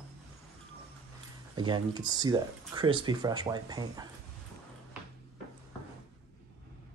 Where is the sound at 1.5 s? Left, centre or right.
Centre.